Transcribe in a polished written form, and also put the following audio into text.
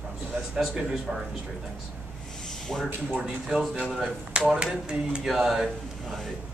From. So that's good news for our industry. Thanks. One or two more details now that I've thought of it. The